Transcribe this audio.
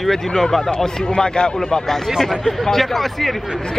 You already know about that. I see all my guy all about bands. I can't see anything.